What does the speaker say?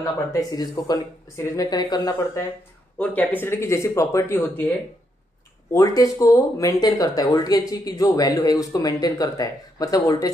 पड़ता है, सीरीज को सीरीज में कनेक्ट करना पड़ता है। और कैपेसिटर की जैसी प्रॉपर्टी होती है, वोल्टेज को मेंटेन करता है, वोल्टेज की जो वैल्यू है उसको मेंटेन करता है, मतलब वोल्टेज।